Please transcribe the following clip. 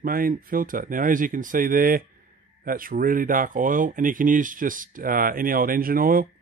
Main filter. Now, as you can see there, that's really dark oil, and you can use just any old engine oil.